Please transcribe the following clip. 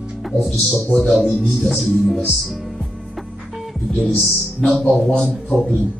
Of the support that we need as a university. If there is number one problem.